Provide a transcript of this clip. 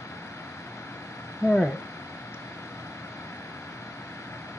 Alright.